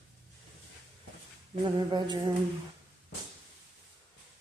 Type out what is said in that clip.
Another bedroom.